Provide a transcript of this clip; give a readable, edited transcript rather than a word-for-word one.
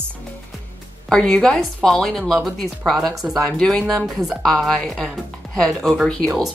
Are you guys falling in love with these products as I'm doing them? Because I am head over heels.